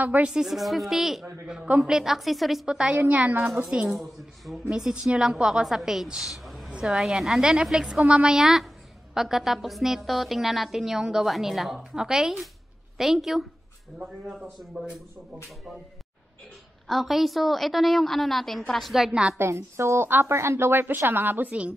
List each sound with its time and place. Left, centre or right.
0.0 s a woman's voice: right
0.3 s a woman's voice: centre
3.0 s a woman's voice: right
3.6 s a woman's voice: centre
4.6 s a woman's voice: centre
16.8 s a woman's voice: centre
19.5 s a woman's voice: right